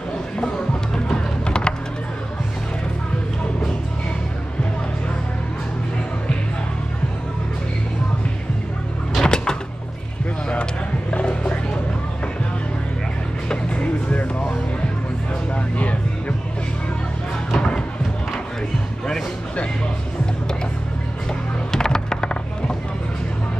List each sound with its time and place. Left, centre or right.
0.4 s music: centre
9.1 s door: centre
10.5 s vehicle: left
13.5 s music: left
15.5 s music: left
17.6 s music: centre
21.7 s music: centre